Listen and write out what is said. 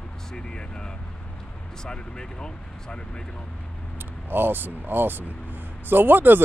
With the city and decided to make it home. Decided to make it home. Awesome, awesome. So what does a